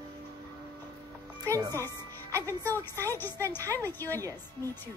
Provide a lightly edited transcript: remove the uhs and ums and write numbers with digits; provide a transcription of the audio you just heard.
Princess, I've been so excited to spend time with you and— Yes, me too.